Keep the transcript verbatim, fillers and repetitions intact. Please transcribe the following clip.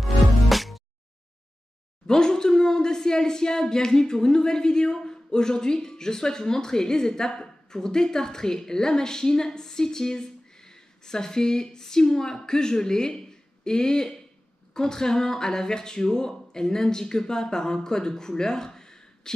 Bonjour tout le monde, c'est Alessia, bienvenue pour une nouvelle vidéo. Aujourd'hui, je souhaite vous montrer les étapes pour détartrer la machine Citiz. Ça fait six mois que je l'ai et contrairement à la Vertuo, elle n'indique pas par un code couleur.